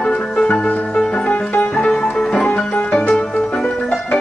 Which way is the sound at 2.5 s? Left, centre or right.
Left.